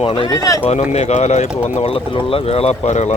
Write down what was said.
ഇത് 11:15 വന്ന വള്ളത്തിലുള്ള വേളാപ്പാരകളാണ്.